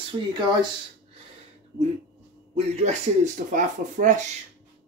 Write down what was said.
For you guys, with the dressing and stuff out for fresh.